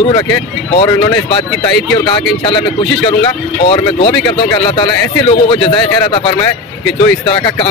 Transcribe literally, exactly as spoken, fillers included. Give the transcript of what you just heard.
रखें। और उन्होंने इस बात की तायीद की और कहा कि इंशाअल्लाह मैं कोशिश करूँगा और मैं दुआ भी करता हूँ कि अल्लाह ताला ऐसे लोगों को जज़ाए खैर अता फरमाए कि जो इस तरह का काम।